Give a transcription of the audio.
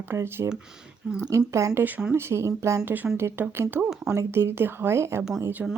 আপনার যে ইমপ্ল্যান্টেশন, সেই ইমপ্ল্যান্টেশন ডেটটাও কিন্তু অনেক দেরিতে হয় এবং এই জন্য।